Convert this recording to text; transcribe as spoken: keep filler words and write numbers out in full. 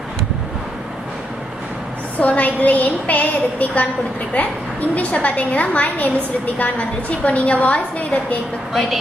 So நான் இதில் என் பெயர் ரித்திகான்னு கொடுத்துருக்குறேன். இங்கிலீஷில் பார்த்தீங்கன்னா my name is ரித்திகான்னு வந்துருச்சு. இப்போ நீங்கள் வாய்ஸில் இதை கேட்க.